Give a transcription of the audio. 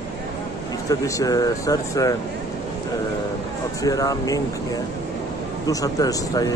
I wtedy się serce otwiera, mięknie, dusza też staje.